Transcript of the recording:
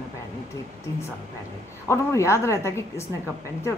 पहनी थी 3 साल पहले, और उनको याद रहता है कि किसने कब पहनी थी।